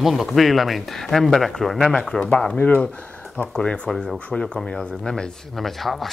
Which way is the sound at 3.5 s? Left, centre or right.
Centre.